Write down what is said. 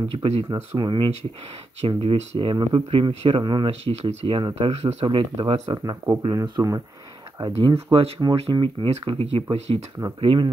Депозит на сумму меньше, чем 200 РМП, премия все равно начислится, и она также составляет 20 от накопленной суммы. Один вкладчик может иметь несколько депозитов, но премия.